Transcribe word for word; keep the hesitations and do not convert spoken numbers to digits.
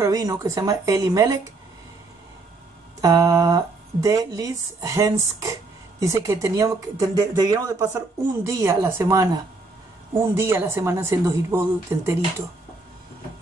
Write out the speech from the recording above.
Rabino que se llama Elimelech uh, de Lizhensk. Dice que teníamos, debíamos de pasar un día a la semana, un día a la semana haciendo Hitbodedut enterito.